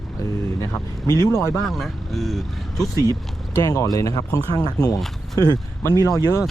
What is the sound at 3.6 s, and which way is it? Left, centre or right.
Speech, left.